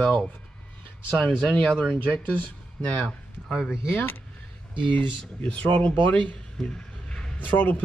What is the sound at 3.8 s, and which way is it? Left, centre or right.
Speech, left.